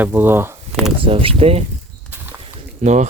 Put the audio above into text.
Було як завжди. Но.